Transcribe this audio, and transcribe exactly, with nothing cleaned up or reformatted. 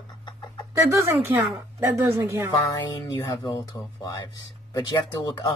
That doesn't count. That doesn't count. Fine, you have all twelve lives. But you have to look up.